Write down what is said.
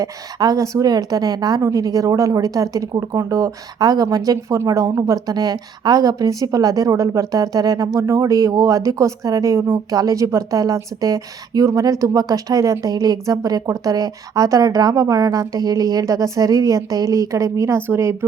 ಆಗ ಸೂರ್ಯ ಹೇಳ್ತಾನೆ, ನಾನು ನಿನಗೆ ರೋಡಲ್ಲಿ ಹೊಡಿತಾ ಇರ್ತೀನಿ ಕುಡ್ಕೊಂಡು. ಆಗ ಮಂಜಂಗೆ ಫೋನ್ ಮಾಡು, ಅವನು ಬರ್ತಾನೆ. ಆಗ ಪ್ರಿನ್ಸಿಪಲ್ ಅದೇ ರೋಡಲ್ಲಿ ಬರ್ತಾ ಇರ್ತಾರೆ. ನಮ್ಮನ್ನು ನೋಡಿ, ಓ ಅದಕ್ಕೋಸ್ಕರನೇ ಇವನು ಕಾಲೇಜಿಗೆ ಬರ್ತಾ ಇಲ್ಲ ಅನಿಸುತ್ತೆ, ಇವ್ರ ಮನೇಲಿ ತುಂಬ ಕಷ್ಟ ಇದೆ ಅಂತ ಹೇಳಿ ಎಕ್ಸಾಮ್ ಬರೆಯೋಕೆ ಕೊಡ್ತಾರೆ, ಆ ಥರ ಡ್ರಾಮಾ ಮಾಡೋಣ ಅಂತ ಹೇಳಿ ಹೇಳಿದಾಗ ಸರಿ ರೀ ಅಂತ ಹೇಳಿ ಈ ಕಡೆ ಮೀನಾ ಸೂರ್ಯ ಇಬ್ಬರು.